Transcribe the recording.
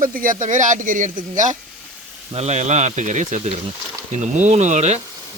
குடும்பத்துக்கு ஏற்ற மாதிரி ஆட்டுக்கறி எடுத்துக்கோங்க. நல்லா எல்லாம் ஆட்டுக்கறியை சேர்த்துக்கிறோங்க. இந்த மூணோட.